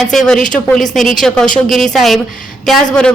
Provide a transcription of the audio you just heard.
चे वरिष्ठ पोलीस निरीक्षक अशोक गिरी साहेब, त्याचबरोबर.